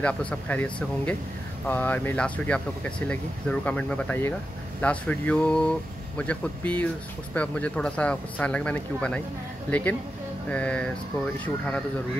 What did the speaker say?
आप लोग सब खैरियत से होंगे। और मेरी लास्ट वीडियो आप लोगों को कैसी लगी ज़रूर कमेंट में बताइएगा। लास्ट वीडियो मुझे ख़ुद भी उस पर मुझे थोड़ा सा गुस्सा लगा मैंने क्यों बनाई, लेकिन इसको इशू उठाना तो ज़रूरी।